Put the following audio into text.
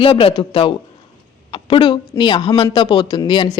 బ్రతుకుతావు. అప్పుడు నీ అహమంతా పోతుంది అని.